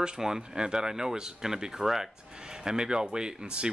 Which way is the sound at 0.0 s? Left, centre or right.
Centre.